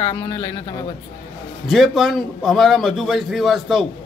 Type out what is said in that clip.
કામોને લઈને તમે વધશો? જે પણ અમારા મધુભાઈ શ્રીવાસ્તવ.